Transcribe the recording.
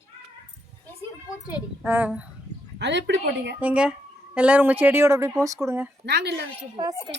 பூச்செடி. ஆ. அது எப்படி போட்டீங்க? எங்க எல்லாரும் உங்கள் செடியோட அப்படியே போஸ்ட் கொடுங்க. நாங்க இல்ல.